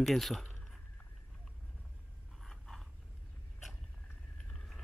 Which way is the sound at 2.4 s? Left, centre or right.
Centre.